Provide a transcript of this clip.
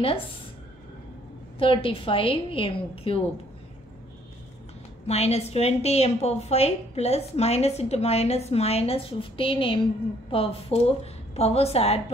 Minus 35 m cube minus 20 m power 5 plus minus into minus minus 15 m power 4 powers add.